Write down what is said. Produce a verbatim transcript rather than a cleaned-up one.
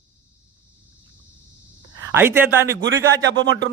అయితే దాన్ని గురిగా చెప్పమంటున్నారు.